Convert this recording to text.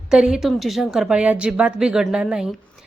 तरीही तुमची शंकरपाळी अजिबात बिघडणार नाही.